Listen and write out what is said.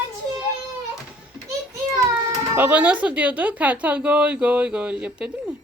Baba nasıl diyordu? Kartal gol gol gol yapıyor, değil mi?